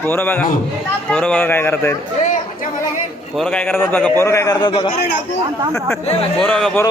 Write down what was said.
पोरं बघा, पोरं बघा काय करतायत. पोरं काय करतात बघा, पोरं काय करतात बघा, पोरं बघा, पोरं.